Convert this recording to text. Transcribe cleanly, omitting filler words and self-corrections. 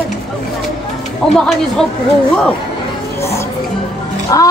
Oma gaan eens gou proe.